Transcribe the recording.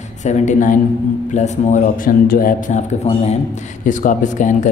79 plus more option जो apps हैं आपके फ़ोन में हैं, जिसको आप स्कैन कर।